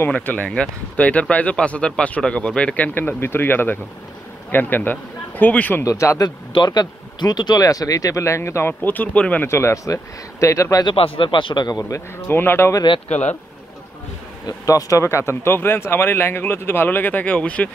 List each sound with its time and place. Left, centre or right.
0.0 s speech: left
5.9 s speech: left
6.2 s speech: left
8.8 s speech: left
9.5 s a man's voice: left
12.3 s speech: left
14.4 s speech: left; by 17.6 s centre